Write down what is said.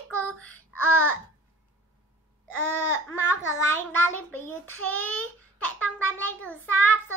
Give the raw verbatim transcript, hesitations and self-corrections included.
គឺអឺអឺមកកន្លែង Darling Beauty តាក់ទងតាមលេខទូរស័ព្ទ។